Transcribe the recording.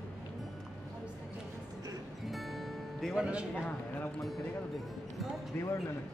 और उसका चेहरा। देवर ननद यहाँ है, अगर आप मन करेगा तो देखिए देवर ननद।